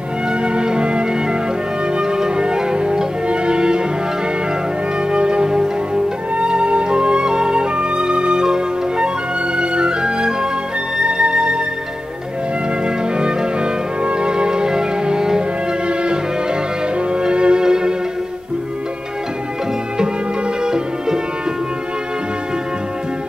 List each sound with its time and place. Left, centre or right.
0.3 s music: right
5.1 s music: right
8.5 s music: right
12.8 s music: right
17.6 s music: right
20.6 s music: right